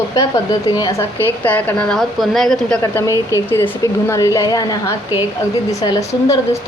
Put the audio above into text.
सोप्या पद्धतीने असा केक तयार करणार आहोत. पुन्हा एकदा तुमच्याकरता मी केकची रेसिपी घेऊन आलेली आहे आणि हा केक अगदी दिसायला सुंदर दिसतो.